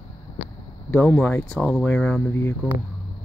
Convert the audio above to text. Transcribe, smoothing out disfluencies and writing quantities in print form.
Dome lights all the way around the vehicle.